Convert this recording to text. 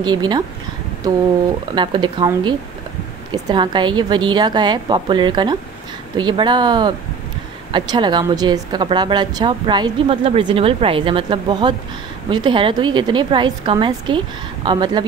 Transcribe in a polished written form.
ये भी ना, तो मैं आपको दिखाऊंगी किस तरह का है। ये वरीरा का है, पॉपुलर का ना। तो ये बड़ा अच्छा लगा मुझे, इसका कपड़ा बड़ा अच्छा, और प्राइस भी मतलब रिजनेबल प्राइस है। मतलब बहुत, मुझे तो हैरत हुई कि इतने प्राइस कम है इसके। और मतलब।